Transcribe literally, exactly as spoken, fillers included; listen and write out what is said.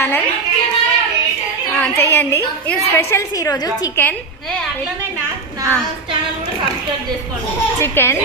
Channel చెయ్యండి. ఇవి specials ఈరోజు చికెన్. చికెన్.